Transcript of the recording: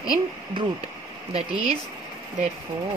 In root. That is, therefore.